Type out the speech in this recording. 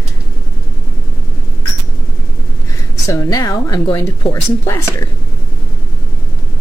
So now I'm going to pour some plaster.